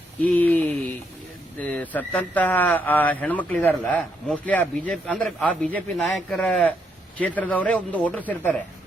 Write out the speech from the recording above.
ಈ ಸತ್ತಂತಹ ಆ ಹೆಣ್ಮಕ್ಳಿದಾರಲ್ಲ, ಮೋಸ್ಟ್ಲಿ ಆ ಬಿಜೆಪಿ ಅಂದ್ರೆ ಆ ಬಿಜೆಪಿ ನಾಯಕರ ಕ್ಷೇತ್ರದವರೇ ಒಂದು ವೋಟರ್ಸ್ ಇರ್ತಾರೆ.